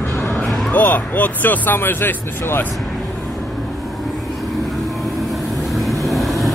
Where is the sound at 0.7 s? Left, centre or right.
Left.